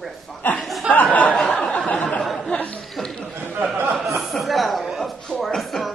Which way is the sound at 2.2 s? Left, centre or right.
Centre.